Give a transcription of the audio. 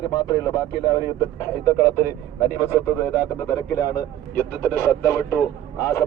മാത്രമേ ഉള്ളൂ. ബാക്കി എല്ലാവരും യുദ്ധക്കളത്തിൽ ഗനീമത്ത് ഇതാക്കുന്ന തിരക്കിലാണ്. യുദ്ധത്തിന് ശ്രദ്ധ വിട്ടു. ആ.